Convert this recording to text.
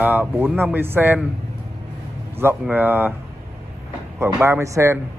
450 cm, rộng khoảng 30 cm.